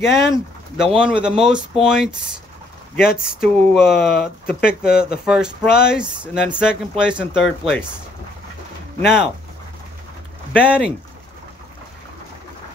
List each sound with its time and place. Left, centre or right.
0.0 s speech: centre
3.0 s speech: left
3.4 s speech: centre
4.5 s speech: left
5.2 s speech: centre
9.0 s speech: centre
10.5 s speech: centre